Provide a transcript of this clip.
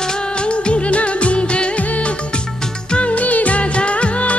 बुंग्रोना बुंदो आंनि राजा।